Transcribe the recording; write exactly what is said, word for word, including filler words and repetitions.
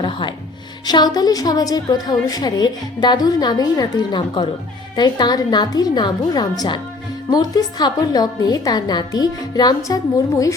হয়। সাঁওতালি সমাজের প্রথা অনুসারে দাদুর নামেই নাতির নামকরণ, তাই তার নাতির নামও রামচাঁদ। মূর্তি স্থাপন লগ্নে তার নাতি রামচাঁদ মুর্মুই।